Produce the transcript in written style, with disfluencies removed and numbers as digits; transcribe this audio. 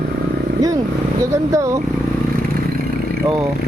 Yun, gaganda oh. Oh.